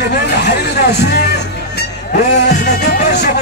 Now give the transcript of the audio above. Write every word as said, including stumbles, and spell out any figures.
بيقول لي حبيبي دهشور واخناتون باشا.